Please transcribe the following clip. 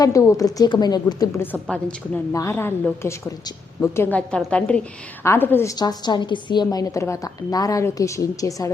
అంటూ ఓ ప్రత్యేకమైన గుర్తింపును సంపాదించుకున్న నారా లోకేష్ గురించి, ముఖ్యంగా తన తండ్రి ఆంధ్రప్రదేశ్ రాష్ట్రానికి సీఎం అయిన తర్వాత నారా లోకేష్ ఏం చేశాడో.